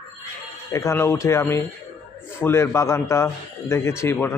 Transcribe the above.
এখানে উঠে আমি ফুলের বাগানটা দেখেছি।